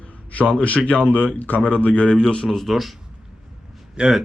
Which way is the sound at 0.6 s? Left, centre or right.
Left.